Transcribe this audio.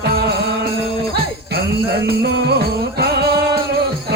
ತಾನು, ತಂದನ್ನೋ ತಾನು.